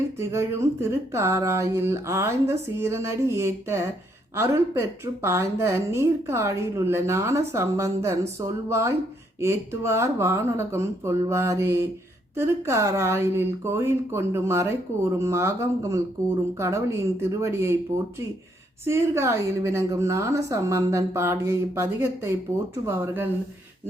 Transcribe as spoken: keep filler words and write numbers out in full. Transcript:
திகழும் திருக்காராயில் ஆய்ந்த சீரனடி ஏத்த அருள் பெற்று பாய்ந்த நீர்க்காழியில் உள்ள ஞான சம்பந்தன் சொல்வாய் ஏத்துவார் வானுலகம் கொள்வாரே. திருக்காராயிலில் கோயில் கொண்டு மறை கூறும் ஆகமங்கள் கூறும் கடவுளின் திருவடியை போற்றி சீர்காழியில் விளங்கும் ஞான சம்பந்தன் பாடிய இப்பதிகத்தை போற்றுபவர்கள்.